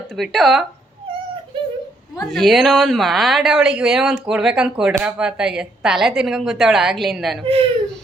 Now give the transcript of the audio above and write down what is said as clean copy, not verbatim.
ಬಿಟ್ಟು ಏನೋ ಒಂದು ಮಾಡ ಅವಳಿಗೆ ಏನೋ ಒಂದು ಕೊಡ್ಬೇಕಂತ ಕೊಡ್ರಪ್ಪ ಅತ್ತಾಗೆ. ತಲೆ ತಿನ್ಕೊಂಡ್ ಕೂತವಳು ಆಗ್ಲಿಂದಾನು.